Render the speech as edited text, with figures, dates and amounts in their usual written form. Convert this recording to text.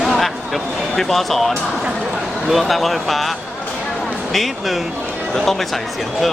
อ่ะเดี๋ยวพี่ปอสอน รู้ตั้งรถไฟฟ้า นิดนึง เดี๋ยวต้องไปใส่เสียงเพิ่ม